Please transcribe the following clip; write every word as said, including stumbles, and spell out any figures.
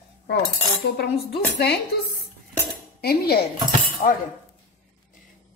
Ó, voltou pra uns duzentos mililitros. Olha.